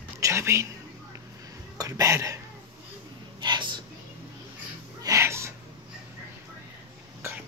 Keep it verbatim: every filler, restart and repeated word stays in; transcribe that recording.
Jelly Bean, go to bed. Yes. Yes. Go to